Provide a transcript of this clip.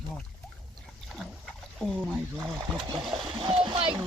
Oh my God. Oh my.